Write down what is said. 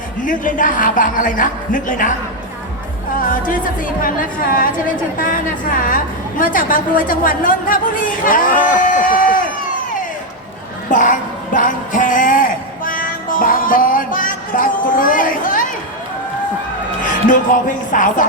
นึกเลยนะหาบางอะไรนะ นึกเลยนะ ชื่อสตรีพันธ์นะคะชื่อเล่นชื่อต้านะคะ มาจากบางกรวยจังหวัดนนทบุรีค่ะ บางแค บางบอน บางบอนบางกรวย เฮ้ย หนูขอเพลงสาวบาง